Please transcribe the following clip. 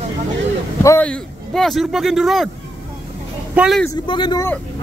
Oh, boss, you're blocking the road. Police, you're blocking the road.